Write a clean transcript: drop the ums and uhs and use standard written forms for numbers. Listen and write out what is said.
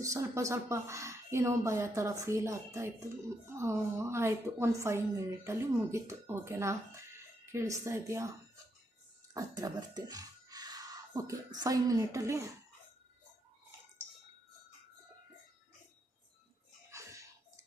ಸ್ವಲ್ಪ ಸ್ವಲ್ಪ ಏನೋ ಭಯ ಥರ ಫೀಲ್ ಆಗ್ತಾಯಿತ್ತು. ಆಯಿತು, ಒಂದು 5 ಮಿನಿಟಲ್ಲಿ ಮುಗೀತು. ಓಕೆನಾ? ಕೇಳಿಸ್ತಾ ಇದೆಯಾ? ಹತ್ರ ಬರ್ತೀನಿ. ಓಕೆ, 5 ಮಿನಿಟಲ್ಲಿ.